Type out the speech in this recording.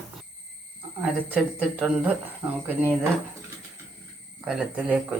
അരച്ചെടുത്തിട്ടുണ്ട്. നമുക്കിനി ഇത് കലത്തിലേക്ക്.